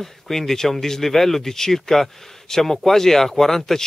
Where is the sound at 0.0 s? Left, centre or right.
Centre.